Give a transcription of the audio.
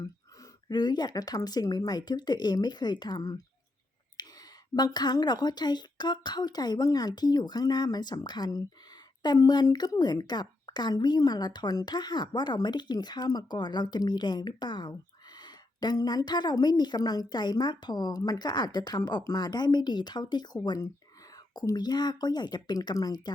หรืออยากจะทำสิ่งใหม่ ๆ ที่ตัวเองไม่เคยทำ บางครั้งเราก็เข้าใจว่างานที่อยู่ข้างหน้ามันสำคัญ แต่มันก็เหมือนกับการวิ่งมาราธอน ถ้าหากว่าเราไม่ได้กินข้าวมาก่อน เราจะมีแรงหรือเปล่า ดังนั้นถ้าเราไม่มีกำลังใจมากพอ มันก็อาจจะทำออกมาได้ไม่ดีเท่าที่ควร ครูมิย่าก็อยากจะเป็นกำลังใจ